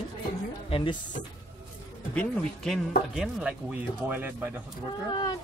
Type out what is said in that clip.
And this bean we clean again, like we boil it by the hot water.